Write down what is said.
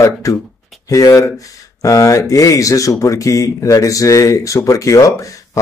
R2. Here A is a superkey, that is a superkey of